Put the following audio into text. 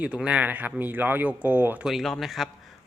อยู่ตรงหน้านะครับ มีล้อโยโกทวนอีกรอบนะครับ